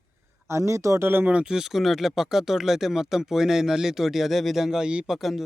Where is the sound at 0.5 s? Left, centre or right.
Right.